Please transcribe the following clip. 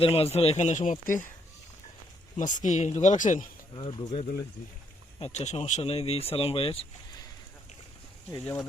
মাছ ধরা এখানে সমাপ্তি। মাছ কি ঢুকা রাখছেন? ঢুকাই তুলেছি। আচ্ছা, সমস্যা নেই। দিই সালাম ভাইয়ের। এই যে আমাদের।